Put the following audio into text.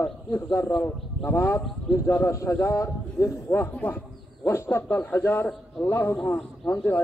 ইখজাররাল নাবাত ইখজাররাশ শাজার ওয়াশতাদ্দাল হাজার। আল্লাহুম্মা আনজিল।